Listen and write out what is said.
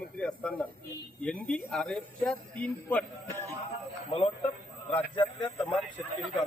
मुख्यमंत्री असताना एनडीआरएफच्या 3 पट मला वाटतं राज्यातल्या तमाम शेतकरी.